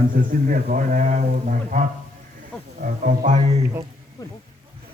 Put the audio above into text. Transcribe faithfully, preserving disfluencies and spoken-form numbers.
เสร็จสิ้นเรียบร้อยแล้วนะครับ เอ่อต่อไป